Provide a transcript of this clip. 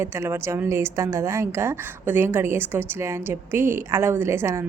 తెల్లవారుజామున లేస్తాం కదా, ఇంకా ఉదయం కడిగేసుకోవచ్చులే అని చెప్పి అలా వదిలేసాను.